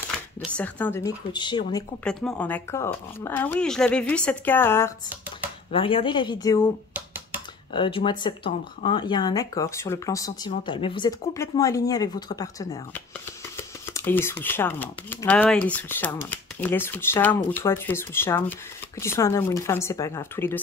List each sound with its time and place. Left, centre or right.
0.4 s speech: centre
2.0 s speech: centre
5.7 s speech: centre
7.7 s speech: centre